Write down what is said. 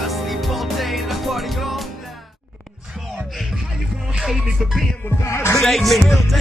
I sleep all day and I party all night. How you gonna hate me for being what God made me?